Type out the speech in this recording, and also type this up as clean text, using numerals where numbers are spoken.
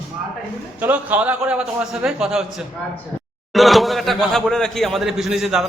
চলো খাওয়া দাওয়া করে আবার তোমার সাথে কথা হচ্ছে। তোমাদের একটা কথা বলে রাখি, আমাদের পিছনে যে দাদা।